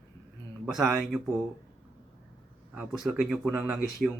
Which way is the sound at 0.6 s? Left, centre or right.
Centre.